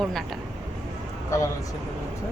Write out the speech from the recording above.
ওড়নাটা। কালার আছে।